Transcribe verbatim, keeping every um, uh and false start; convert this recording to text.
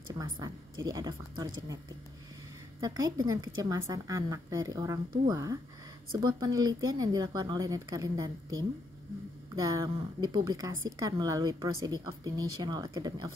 Kecemasan. Jadi ada faktor genetik. Terkait dengan kecemasan anak dari orang tua, sebuah penelitian yang dilakukan oleh Ned Karlin dan tim dan dipublikasikan melalui Proceeding of the National Academy of